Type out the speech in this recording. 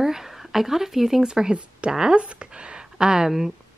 I got a few things for his desk.